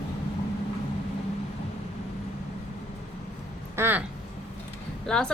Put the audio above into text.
แล้ว